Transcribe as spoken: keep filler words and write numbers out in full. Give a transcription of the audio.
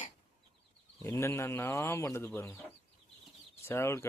என்னென்னா பண்ணுது பாருங்க. சேவல்.